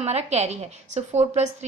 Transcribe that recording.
हमारा कैरी है। सो 4 + 3।